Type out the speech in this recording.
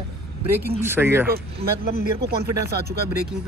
Breaking भी सही है। मतलब मेरे को कॉन्फिडेंस आ चुका है ब्रेकिंग।